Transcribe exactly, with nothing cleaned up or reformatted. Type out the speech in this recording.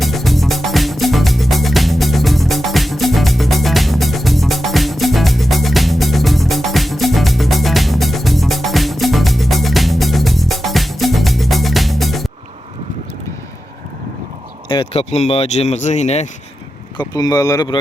Evet, kaplumbağacığımızı yine kaplumbağaları bırak.